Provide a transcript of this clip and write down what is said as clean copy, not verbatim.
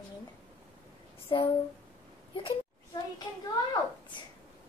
So you can go out.